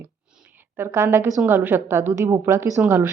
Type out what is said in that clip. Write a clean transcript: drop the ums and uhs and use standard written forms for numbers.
तर कांदा किसून घालू शकता, दुधी भोपळा किसून घालू.